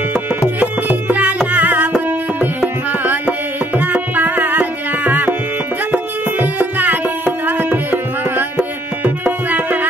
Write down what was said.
खेती चलावत में धलेला पाजा, जल्दी से गाड़ी धके घर तू।